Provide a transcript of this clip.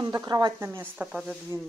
Надо кровать на место пододвинуть.